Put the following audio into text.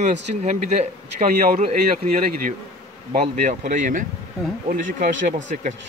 İçin hem bir de çıkan yavru en yakın yere gidiyor. Bal veya polen yeme. Onun için karşıya basacaklar.